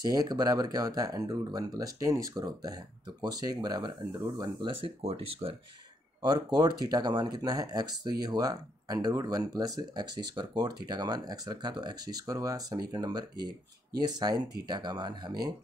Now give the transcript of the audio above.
सेक बराबर क्या होता है, under root 1 plus tan square होता है, तो कोसेक बराबर under root 1 plus cot square. और कोट थीटा का मान कितना है, एक्स, तो ये हुआ under root 1 plus x square, cot theta का मान एक्स रखा तो एक्स स्क्वायर हुआ, समीकरण नंबर 1। ये साइन थीटा का मान हमें।